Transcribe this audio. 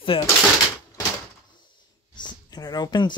This. And it opens.